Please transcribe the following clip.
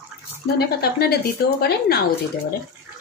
ধনে পাতা আপনারা দিতেও পারেন, নাও দিতে পারেন।